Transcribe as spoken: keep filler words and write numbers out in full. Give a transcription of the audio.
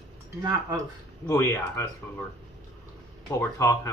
Not of. Well, yeah, that's what we're what we're talking.